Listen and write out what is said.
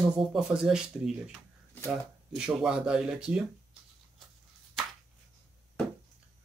Eu vou para fazer as trilhas, tá? Deixa eu guardar ele aqui.